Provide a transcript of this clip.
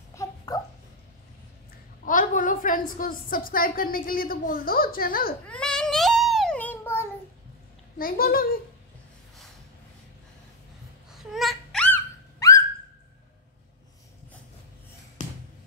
फेंको। और बोलो फ्रेंड्स को सब्सक्राइब करने के लिए तो बोल दो चैनल। मैंने नहीं बोलूं। नहीं बोलोगी? ना।